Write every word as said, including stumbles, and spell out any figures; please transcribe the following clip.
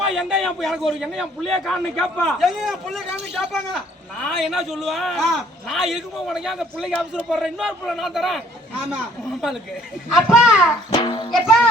எங்க என் எனக்கு ஒரு எங்க என் புள்ளைய காணுன்னு கேப்பா. எங்க என் புள்ள காணு கேட்பாங்க. நான் என்ன சொல்லுவேன்? ஆ. நான் இருக்கும்போது உனக்கு அந்த பிள்ளைக்கு அவசரப்படுறேன், இன்னொரு புள்ள நான் தரேன். ஆமா. அம்மாளுக்கு. அப்பா, எப்பா.